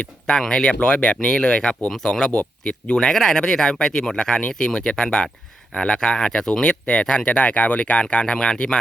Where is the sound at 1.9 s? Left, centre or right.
Centre.